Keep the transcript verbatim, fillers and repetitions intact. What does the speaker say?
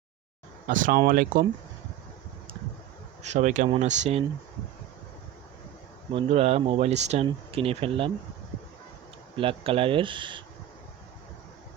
আসসালামু আলাইকুম, সবাই কেমন আছেন বন্ধুরা? মোবাইল স্ট্যান্ড কিনে ফেললাম ব্ল্যাক কালারের।